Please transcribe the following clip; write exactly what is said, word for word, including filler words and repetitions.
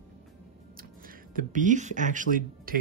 The beef actually tastes